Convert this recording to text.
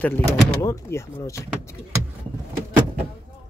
Litrlik balon, mana chiqib ketdi.